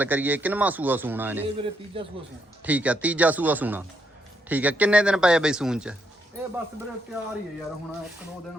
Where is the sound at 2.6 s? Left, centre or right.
Centre.